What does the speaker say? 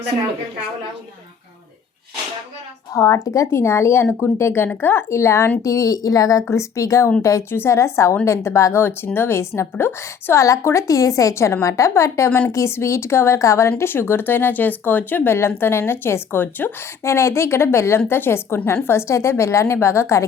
హాట్గా తినాలి అనుకుంటే గనక ఇలాంటివి ఇలాగా క్రిస్పీగా ఉంటాయి. చూసారా సౌండ్ ఎంత బాగా వచ్చిందో వేసినప్పుడు. సో అలా కూడా తినేసేయచ్చు అనమాట. బట్ మనకి స్వీట్ కావాలంటే షుగర్తో అయినా చేసుకోవచ్చు, బెల్లంతోనైనా చేసుకోవచ్చు. నేనైతే ఇక్కడ బెల్లంతో చేసుకుంటున్నాను. ఫస్ట్ అయితే బెల్లాన్ని బాగా కరిగి.